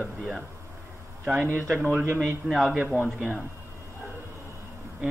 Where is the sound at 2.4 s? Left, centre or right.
Centre.